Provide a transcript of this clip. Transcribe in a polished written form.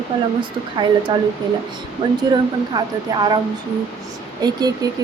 भाजीपाला मस्त खायला चालू केला. मंचुरियन पण खात होते आरामशीर. एक एक एक.